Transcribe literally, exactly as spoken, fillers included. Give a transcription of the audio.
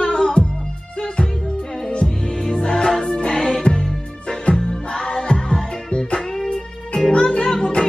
Since Jesus came, Jesus came into my life. I'll never be.